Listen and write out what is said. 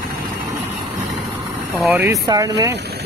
और इस साइड में।